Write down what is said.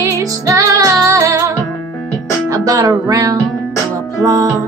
Now, how about a round of applause?